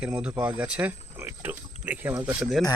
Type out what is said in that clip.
মধু পাওয়া গেছে। আমি একটু দেখি, আমার কাছে দেন।